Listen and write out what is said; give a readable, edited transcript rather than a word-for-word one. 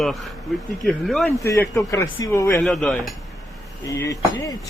Ви тільки гляньте, як то красиво виглядає. І.